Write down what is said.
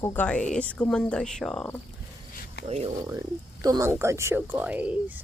Ko guys, gumanda siya. Ayun. Tumangkad siya, guys.